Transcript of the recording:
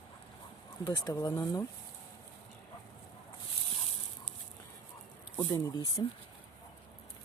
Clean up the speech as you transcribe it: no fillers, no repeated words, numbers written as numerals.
Виставила на 0. 1,8.